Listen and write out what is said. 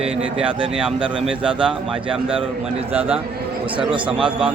नेते आदरणीय आमदार रमेशदादा, माजी आमदार मनीषदादा व सर्व समाज बांधव.